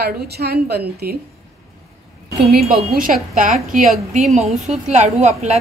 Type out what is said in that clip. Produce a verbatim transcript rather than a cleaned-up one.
लाडू छान बनतील. तुम्ही बघू शकता की अगदी मऊसूत लाडू आपला.